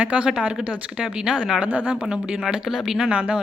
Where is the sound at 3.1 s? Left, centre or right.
Right.